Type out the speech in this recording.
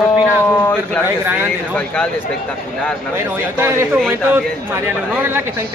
Ospina es un personaje grande, ¿no? Alcalde espectacular. Claro. Bueno, y ahorita en este momento María Leonor es la que está.